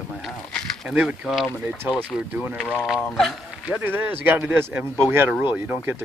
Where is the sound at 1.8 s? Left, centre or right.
Right.